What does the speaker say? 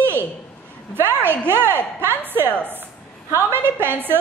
Very good. Pencils. How many pencils?